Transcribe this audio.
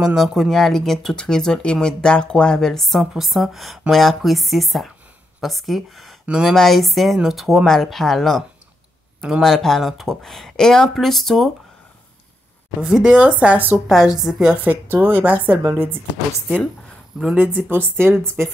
Nan kounye a li gen tout rezon l e mwen dakò avè l 100%, mwen apresye sa. Paske nou menm Ayisyen, nou twò malpalan. Nou malpalan twòp. E anplis tou, videyo sa sou paj Di Perfecto, e pa sèl Blondedy ki poste l. Blondedy poste l, Di.